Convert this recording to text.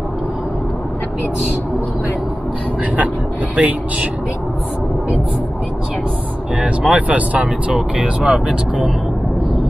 The beach woman. The beach. Beaches. Yeah, it's my first time in Torquay as well. I've been to Cornwall.